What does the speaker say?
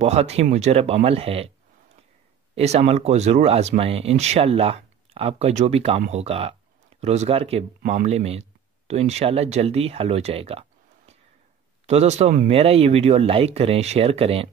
बहुत ही मुजर्रब अमल है। इस अमल को ज़रूर आज़माएं, इंशाअल्लाह आपका जो भी काम होगा रोज़गार के मामले में तो इंशाअल्लाह जल्दी हल हो जाएगा। तो दोस्तों, मेरा ये वीडियो लाइक करें, शेयर करें।